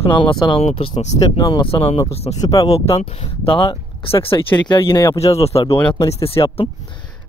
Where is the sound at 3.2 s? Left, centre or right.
Left.